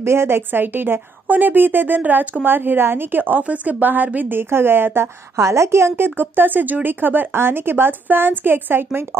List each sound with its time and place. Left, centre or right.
0.0 s a woman's voice: right
1.2 s a woman's voice: right
5.4 s a woman's voice: right